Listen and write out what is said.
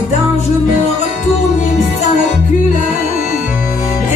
Soudain je me retourne, il me recule.